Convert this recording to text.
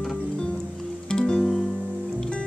(no speech)